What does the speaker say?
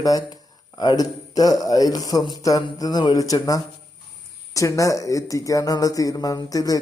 അടുത്ത അയൽ സംസ്ഥാനത്ത് നിന്ന് വെളിച്ചെണ്ണ എത്തിക്കാനുള്ള തീരുമാനത്തിൽ.